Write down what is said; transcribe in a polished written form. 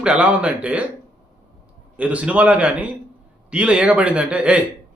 ఇప్పుడు ఎలా ఉందంటే ఏదో సినిమాలో కానీ టీలో ఏగబడిందంటే ఏ.